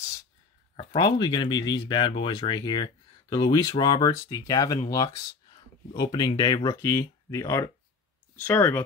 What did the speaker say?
Are probably going to be these bad boys right here. The Luis Roberts, the Gavin Lux opening day rookie, the auto. Sorry about